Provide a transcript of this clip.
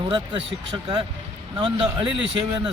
ನಿವೃತ್ತ ಶಿಕ್ಷಕ ಒಂದು ಅಳಿಲಿ ಸೇವೆಯನ್ನು.